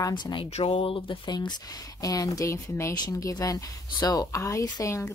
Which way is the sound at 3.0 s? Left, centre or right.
Left.